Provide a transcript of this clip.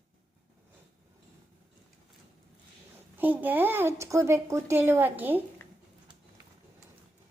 ಹೀಗೆ ಹಚ್ಕೋಬೇಕು ತೆಳುವಾಗಿ.